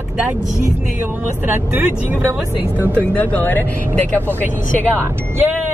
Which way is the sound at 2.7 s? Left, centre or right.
Right.